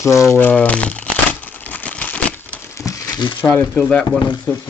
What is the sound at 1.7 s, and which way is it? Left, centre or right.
Crumpling, left.